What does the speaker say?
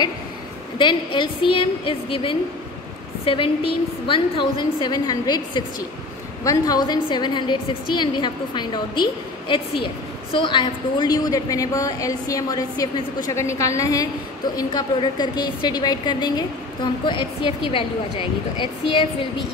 Then LCM is given 1760, 1760, and we have to find out the HCF. So I have told you that whenever LCM और HCF में से कुछ अगर निकालना है तो इनका प्रोडक्ट करके इससे डिवाइड कर देंगे तो हमको HCF की वैल्यू आ जाएगी। तो HCF will be